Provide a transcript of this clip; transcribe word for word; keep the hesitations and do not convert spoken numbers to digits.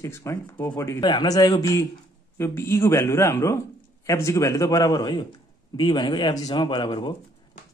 Six point four four degree. हामीलाई चाहिएको B, यो बीको value र हाम्रो एफजीको भ्यालु त बराबर हो। यो बी भनेको एफजीसँग बराबर भयो।